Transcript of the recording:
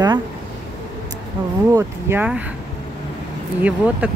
Да? Вот я его так.